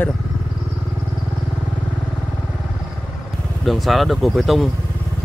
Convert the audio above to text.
Đường xá đã được đổ bê tông.